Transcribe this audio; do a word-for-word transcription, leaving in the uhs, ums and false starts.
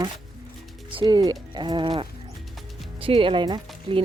ชื่อเอ่อ ชื่ออะไรนะ Green.